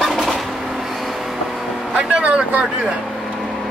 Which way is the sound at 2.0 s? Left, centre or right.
Right.